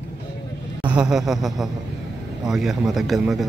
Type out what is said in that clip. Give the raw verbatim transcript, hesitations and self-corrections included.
हा हा हा हा हा आ गया हमारा गर्मा गर्म।